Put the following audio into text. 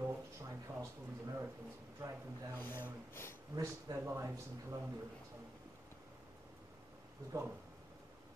York to try and cast all these Americans and drag them down there and risk their lives in Colombia at the time. Was Gollum.